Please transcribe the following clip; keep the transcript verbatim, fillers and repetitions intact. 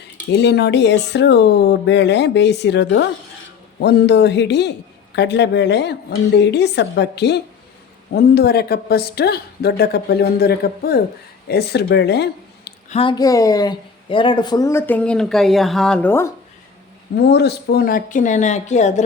ಇಲ್ಲಿ ನೋಡಿ, ಹೆಸರು ಬೇಳೆ ಬೇಯಿಸಿರೋದು, ಒಂದು ಹಿಡಿ ಕಡಲೆಬೇಳೆ, ಒಂದು ಹಿಡಿ ಸಬ್ಬಕ್ಕಿ, ಒಂದೂವರೆ ಕಪ್ಪಷ್ಟು, ದೊಡ್ಡ ಕಪ್ಪಲ್ಲಿ ಒಂದೂವರೆ ಕಪ್ಪು ಹೆಸರು ಬೇಳೆ, ಹಾಗೆ ಎರಡು ಫುಲ್ಲು ತೆಂಗಿನಕಾಯಿಯ ಹಾಲು, ಮೂರು ಸ್ಪೂನ್ ಅಕ್ಕಿ ನೆನೆ ಹಾಕಿ ಅದರ.